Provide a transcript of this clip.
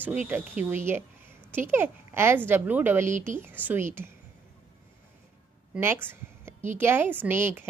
Sweet रखी हुई है, ठीक है, SWEET sweet. Next ये क्या है? स्नेक।